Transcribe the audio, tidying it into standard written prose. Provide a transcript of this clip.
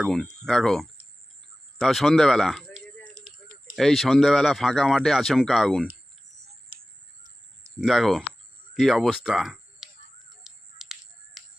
আগুন দেখো, তাও সন্ধেবেলা, এই সন্ধেবেলা ফাঁকা মাঠে আচমকা আগুন, দেখো কি অবস্থা।